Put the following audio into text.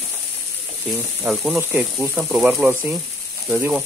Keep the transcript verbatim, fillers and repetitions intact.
Sí, algunos que gustan probarlo así, les digo.